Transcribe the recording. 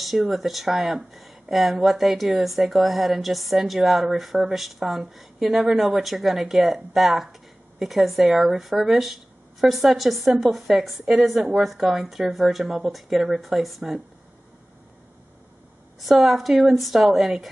Issue with the Triumph, and what they do is they go ahead and just send you out a refurbished phone. You never know what you're going to get back because they are refurbished. For such a simple fix, it isn't worth going through Virgin Mobile to get a replacement. So after you install